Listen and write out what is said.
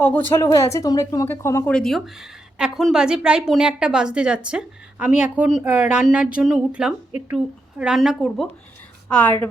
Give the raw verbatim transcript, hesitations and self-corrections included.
অগোছালো হয়ে আছে, তোমরা একটু আমাকে ক্ষমা করে দিও। এখন বাজে প্রায় পৌনে একটা বাজতে যাচ্ছে। আমি এখন রান্নার জন্য উঠলাম, একটু রান্না করব। আর।